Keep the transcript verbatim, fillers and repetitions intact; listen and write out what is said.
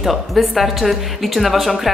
To wystarczy. Liczę na Waszą kreatywność.